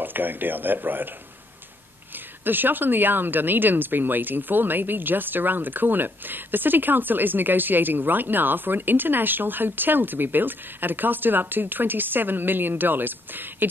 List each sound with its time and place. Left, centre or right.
0.0 s speech: right
2.1 s speech: right